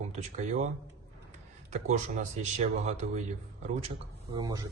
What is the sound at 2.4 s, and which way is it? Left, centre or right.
Speech, right.